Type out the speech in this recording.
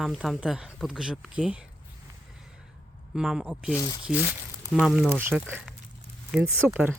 Mam tamte podgrzybki, mam opieńki, mam nożyk, więc super.